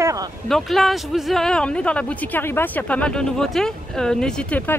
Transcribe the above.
Donc là, je vous ai emmené dans la boutique Arribas, il y a pas mal de nouveautés. N'hésitez pas à